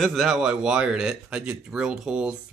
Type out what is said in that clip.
This is how I wired it. I just drilled holes.